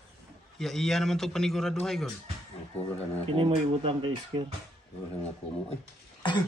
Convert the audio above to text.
Iya iya naman to paniguraduhay god. Puro na Kini mo iutang kay Isker. Puro na kumo eh.